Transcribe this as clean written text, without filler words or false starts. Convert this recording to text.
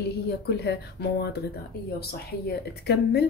اللي هي كلها مواد غذائية وصحية تكمل.